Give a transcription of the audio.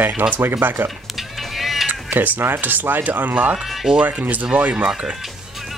Okay, now let's wake it back up. Okay, so now I have to slide to unlock, or I can use the volume rocker.